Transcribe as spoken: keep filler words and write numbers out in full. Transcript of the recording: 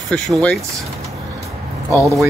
Fishing weights all the way.